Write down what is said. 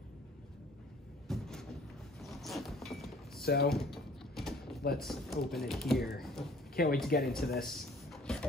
So let's open it here. Can't wait to get into this.